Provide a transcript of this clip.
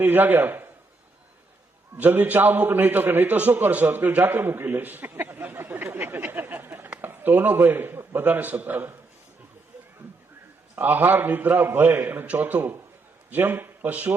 જાગ્યા, જલ્દી ચા મૂક, નહીં તો કે નહીં તો શું કરશો? કે જાતે મૂકી લઈશ. તોનો ભય બધાને સતાવે. આહાર, નિદ્રા, ભય અને ચોથું, જેમ પશુઓ.